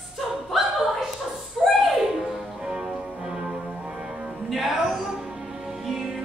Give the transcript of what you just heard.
Mr. Bumble, I shall scream! No, you.